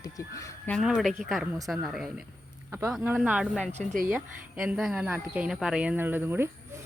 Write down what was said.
ഞങ്ങളിവിടേക്ക് കർമൂസ എന്നറിയാം അതിന്. അപ്പോൾ നിങ്ങളെ നാട് മെൻഷൻ ചെയ്യുക, എന്താ നിങ്ങളുടെ നാട്ടിലേക്ക് അതിനെ പറയുക എന്നുള്ളതും കൂടി.